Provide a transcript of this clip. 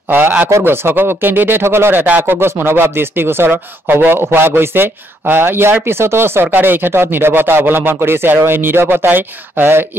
আকোৰগোজ কেণ্ডিডেটসকলৰ এটা আকোৰগোজ মনোভাৱ দৃষ্টিগোচৰ হোৱা গৈছে। ইয়াৰ পিছতো চৰকাৰে এই ক্ষেত্ৰত নীৰৱতা অৱলম্বন কৰিছে আৰু এই নীৰৱতাই।